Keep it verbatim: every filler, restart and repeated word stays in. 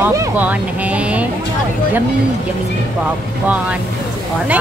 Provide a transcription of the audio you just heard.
Popcorn है, yummy yummy popcorn. और।